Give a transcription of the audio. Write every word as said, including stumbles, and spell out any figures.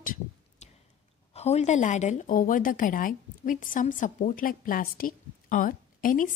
Hold the ladle over the kadai with some support like plastic or any.